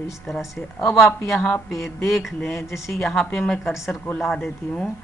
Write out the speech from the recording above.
इस तरह से। अब आप यहाँ पे देख लें, जैसे यहाँ पे मैं कर्सर को ला देती हूँ।